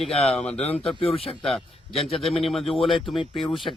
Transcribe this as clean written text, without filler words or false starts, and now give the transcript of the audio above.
नंतर पेरू शकता. ज्यांच्या जमिनीमध्ये ओल आहे तुम्ही पेरू शकता.